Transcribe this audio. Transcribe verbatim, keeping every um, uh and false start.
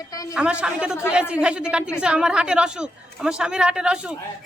আমার স্বামীকে তো থুয়েছি ঘাসুতি কাটতে গেছে, আমার হাটের অসুখ, আমার স্বামীর হাটের অসুখ।